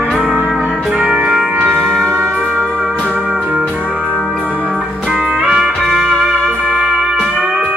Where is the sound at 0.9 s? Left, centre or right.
Right.